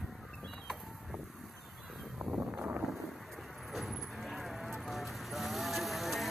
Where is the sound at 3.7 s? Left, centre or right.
Centre.